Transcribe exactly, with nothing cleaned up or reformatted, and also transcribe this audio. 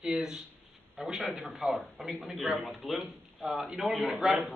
Is, I wish I had a different color. Let me, let me grab, Here, you want the blue? uh, you know what, I'm gonna grab a